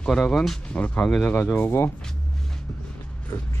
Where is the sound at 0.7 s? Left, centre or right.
Left.